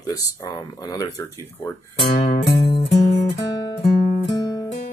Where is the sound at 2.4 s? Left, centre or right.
Centre.